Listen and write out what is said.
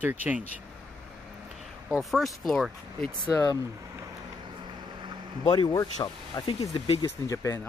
Interchange. Our first floor, it's body workshop. I think it's the biggest in Japan.